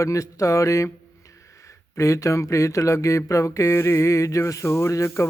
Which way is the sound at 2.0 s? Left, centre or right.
Left.